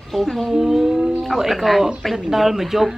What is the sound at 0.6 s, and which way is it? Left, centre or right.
A man's voice, centre.